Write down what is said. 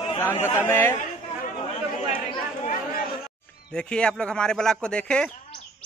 शाम का समय है। देखिए आप लोग हमारे ब्लॉग को देखें।